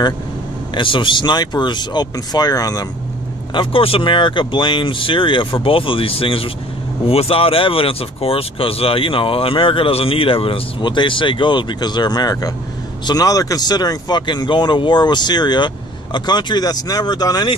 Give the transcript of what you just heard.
And some snipers opened fire on them. And of course, America blames Syria for both of these things without evidence, of course, because, you know, America doesn't need evidence. What they say goes because they're America. So now they're considering fucking going to war with Syria, a country that's never done anything.